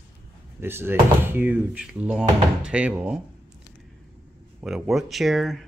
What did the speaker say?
This is a huge long table with a work chair.